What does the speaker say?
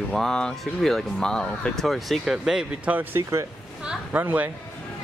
Wow, she could be like a model. Victoria's Secret, babe, Victoria's Secret. Huh? Runway.